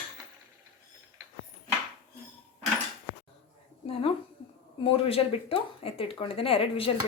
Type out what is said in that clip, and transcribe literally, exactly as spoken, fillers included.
ನಾನು ಮೂರು ವಿಷಲ್ ಬಿಟ್ಟು ಎತ್ತಿಟ್ಕೊಂಡಿದ್ದೇನೆ. ಎರಡು ವಿಷಲ್.